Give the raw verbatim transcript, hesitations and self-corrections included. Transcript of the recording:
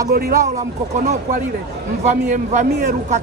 Goli lao la mkokonokwa lile, mvamie mvamie, ruka.